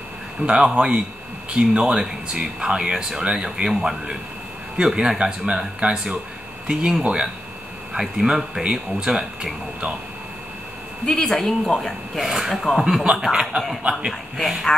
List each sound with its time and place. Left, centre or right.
0.5 s speech: centre
11.1 s speech: centre
14.3 s speech: centre